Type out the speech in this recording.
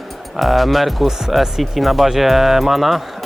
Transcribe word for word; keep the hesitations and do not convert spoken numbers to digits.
E, Mercus City na bazie Mana.